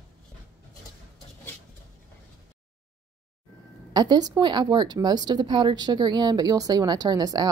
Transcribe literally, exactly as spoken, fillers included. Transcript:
At this point, I've worked most of the powdered sugar in, but you'll see when I turn this out,